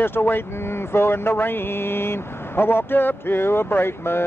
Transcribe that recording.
Just waiting for the rain. I walked up to a brakeman.